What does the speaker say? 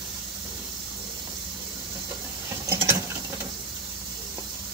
(no speech)